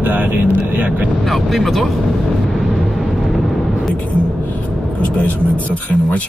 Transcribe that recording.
Daarin, ja, kan Nou, prima toch? Ik was bezig met datgene wat je.